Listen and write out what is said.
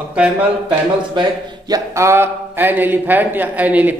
Camel, camels back, या N elephant या N.